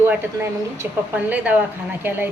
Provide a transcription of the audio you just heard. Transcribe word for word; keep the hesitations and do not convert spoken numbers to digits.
वाटत नाही. मग हिच्या पप्पांना लय दवाखाना केलाय.